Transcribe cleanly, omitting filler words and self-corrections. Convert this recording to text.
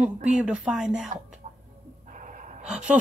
Be able to find out. So